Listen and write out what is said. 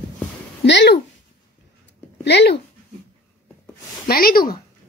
ले लूं, ले लूं, मैं नहीं दूंगा।